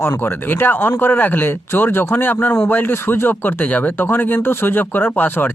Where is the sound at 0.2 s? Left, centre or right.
Left.